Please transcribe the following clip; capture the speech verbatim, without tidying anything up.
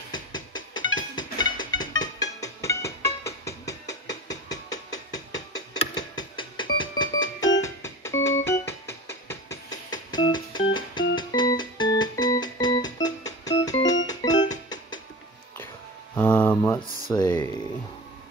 Um, let's see.